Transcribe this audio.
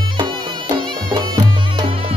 (no speech)